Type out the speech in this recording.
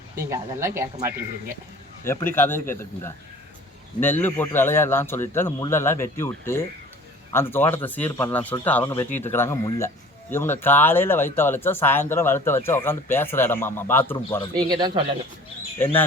நீங்க அதெல்லாம் கேட்க மாட்டேங்கிறீங்க. எப்படி கதையை கேட்டுக்குங்க. நெல் போட்டு விளையாடலாம்னு சொல்லிட்டு அந்த முள்ளெல்லாம் வெட்டி விட்டு அந்த தோட்டத்தை சீர் பண்ணலாம்னு சொல்லிட்டு அவங்க வெட்டிக்கிட்டு இருக்கிறாங்க முல்லை. இவங்க காலையில் வயிற்ற வளைச்சா சாயந்தரம் வழுத்த வச்சா உட்காந்து பேசுகிற இடமாமா பாத்ரூம் போகிறது. நீங்க தான் சொல்லணும். என்ன?